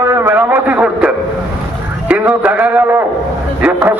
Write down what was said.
মেরামতি করতেন, কিন্তু দেখা গেল যে।